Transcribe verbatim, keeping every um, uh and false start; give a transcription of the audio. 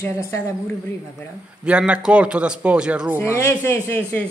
C'era stata pure prima però. Vi hanno accolto da sposi a Roma? Sì, sì, sì, sì.